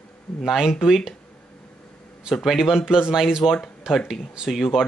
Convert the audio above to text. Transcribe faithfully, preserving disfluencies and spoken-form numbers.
nine to it. So twenty-one plus nine is what? thirty. So you got